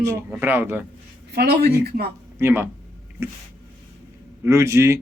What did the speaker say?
No. Naprawdę. Falownik ma. Nie ma. Ludzi.